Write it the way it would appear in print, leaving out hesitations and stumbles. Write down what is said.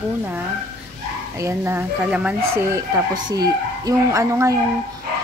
Una, ayan na, kalamansi. Tapos yung ano nga, yung